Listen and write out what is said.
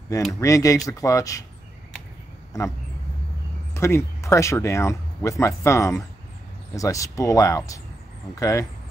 Then re-engage the clutch, and I'm putting pressure down with my thumb as I spool out, okay?